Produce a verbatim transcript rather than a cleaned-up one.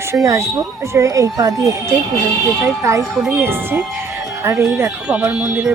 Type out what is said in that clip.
অবশ্যই আসবো, সে এই পা দিয়ে হেঁটেই পুজো দিতে চাই, তাই করেই এসেছি। আর এই দেখো বাবার মন্দিরের।